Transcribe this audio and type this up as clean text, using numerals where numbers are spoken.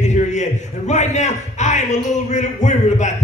Here yet. And right now, I am a little bit worried about